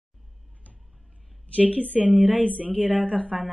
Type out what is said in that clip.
Jekiseni raizenge rakafanana.